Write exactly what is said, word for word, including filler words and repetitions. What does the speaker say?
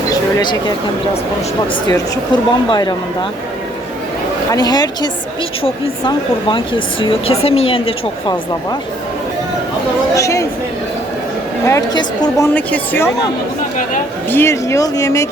Şöyle çekerken biraz konuşmak istiyorum. Şu Kurban Bayramı'nda hani herkes, birçok insan kurban kesiyor. Kesemeyen de çok fazla var. Şey, herkes kurbanını kesiyor ama bir yıl yemek.